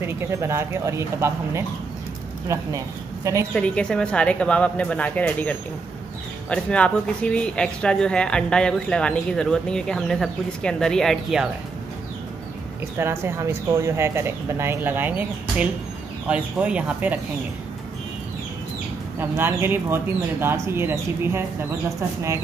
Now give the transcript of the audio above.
तरीके से बना के और ये कबाब हमने रखने हैं। चलें इस तरीके से मैं सारे कबाब अपने बना के रेडी करती हूँ। और इसमें आपको किसी भी एक्स्ट्रा जो है अंडा या कुछ लगाने की ज़रूरत नहीं, क्योंकि हमने सब कुछ इसके अंदर ही ऐड किया हुआ है। इस तरह से हम इसको जो है करें बनाएं लगाएंगे फिल और इसको यहाँ पे रखेंगे। रमज़ान के लिए बहुत ही मज़ेदार सी ये रेसिपी है, ज़बरदस्त स्नैक।